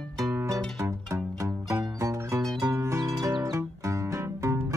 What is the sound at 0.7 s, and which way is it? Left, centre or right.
Music, right.